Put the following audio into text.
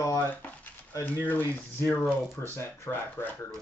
Got a nearly 0% track record with.